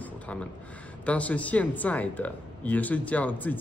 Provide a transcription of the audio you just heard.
他们。但是现在的也是叫自己。